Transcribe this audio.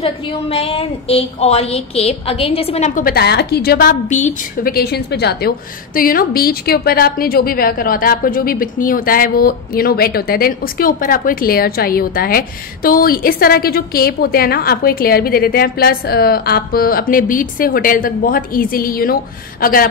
रख रही हूँ मैं एक और ये केप। अगेन जैसे मैंने आपको बताया कि जब आप बीच वेकेशंस पे जाते हो तो बीच के ऊपर आपने जो भी वेयर करा होता है, आपको जो भी बिकनी होता है वो वेट होता है, then उसके ऊपर आपको एक लेयर चाहिए होता है। तो इस तरह के जो केप होते हैं ना, आपको एक लेयर भी दे देते हैं। प्लस आप अपने बीच से होटल तक बहुत ईजिली अगर